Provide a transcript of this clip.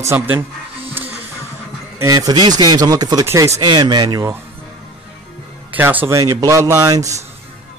Something. And for these games, I'm looking for the case and manual. Castlevania Bloodlines.